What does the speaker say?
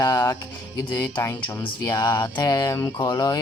Gdy tańczą z wiatrem.